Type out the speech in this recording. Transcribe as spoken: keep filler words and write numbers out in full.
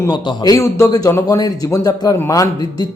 উন্নত হবে। এই উদ্যোগে জনগণের জীবনযাত্রার মান বৃদ্ধি।